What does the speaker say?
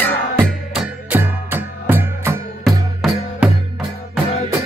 (no speech)